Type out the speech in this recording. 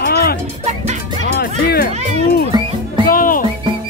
Ah, sí, ve. Todo.